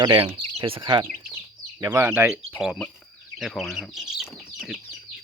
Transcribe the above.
จ้าแดงเพชรฆาต แบบว่าได้พอ ได้พอนะครับ